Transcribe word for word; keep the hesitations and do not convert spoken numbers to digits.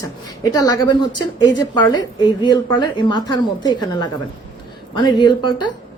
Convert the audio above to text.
এটা লাগাবেন হচ্ছেন এই যে পার্লের, এই রিয়েল পার্লের এই মাথার মধ্যে এখানে লাগাবেন, মানে রিয়েল পার্লটা।